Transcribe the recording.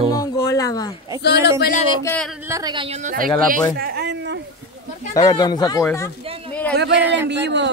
Mongola va. Solo fue la vez que la regañó no sé quién. Pues. Ay, no. ¿Sabes dónde sacó eso? Fue por el en vivo.